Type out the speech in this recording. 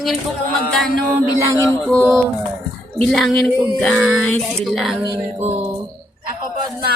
Bilangin ko kung magkano. Bilangin ko. Bilangin ko, guys. Bilangin ko. Ako po na.